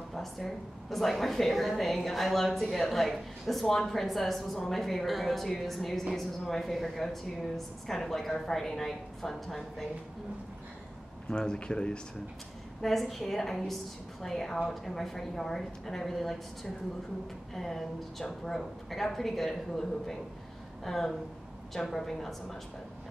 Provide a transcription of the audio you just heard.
Blockbuster was like my favorite thing. I loved to get like the Swan Princess was one of my favorite go-tos. Newsies was one of my favorite go-tos. It's kind of like our Friday night fun time thing. When I was a kid, I used to. When I was a kid, I used to play out in my front yard, and I really liked to hula hoop and jump rope. I got pretty good at hula hooping. Jump roping, not so much, but.